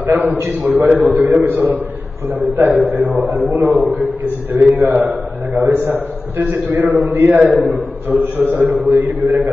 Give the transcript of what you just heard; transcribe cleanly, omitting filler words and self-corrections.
Faltaron muchísimos lugares de Montevideo que son fundamentales, pero alguno que se te venga a la cabeza. Ustedes estuvieron un día en... Yo esa vez no pude ir, me hubiera encantado.